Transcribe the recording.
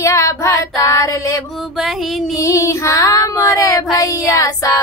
भतार लेबू बहिनी, हाँ मोरे भैया।